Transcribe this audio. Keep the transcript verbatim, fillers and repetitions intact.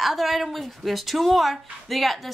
Other item, we, there's two more. They got this.